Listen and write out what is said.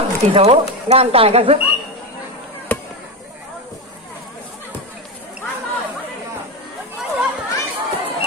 Tỷ số ngang tài ngang sức.